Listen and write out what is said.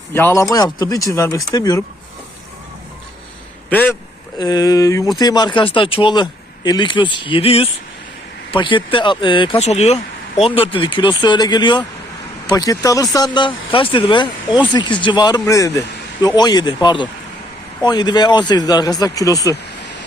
Yağlama yaptırdığı için vermek istemiyorum. Ve yumurta yemi arkadaşlar çuvalı 50 kilosu 700. Pakette kaç oluyor? 14 dedi, kilosu öyle geliyor. Pakette alırsan da kaç dedi be? 18 civarı mı ne dedi? Yok, 17 pardon. 17 veya 18 dedi arkadaşlar kilosu.